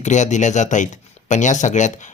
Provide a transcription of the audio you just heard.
प्रतिक्रिया दिल्या जात आहेत. पण या सगळ्यात.